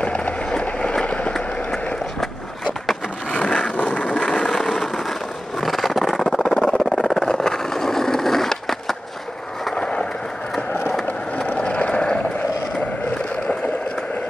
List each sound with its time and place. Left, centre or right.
0.0 s a sound: left
2.1 s skateboard: centre
3.3 s vehicle: left
4.5 s a sound: centre
6.6 s vehicle: centre
9.8 s skateboard: left
11.4 s vehicle: left